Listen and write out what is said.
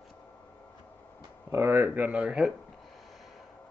Alright, we got another hit.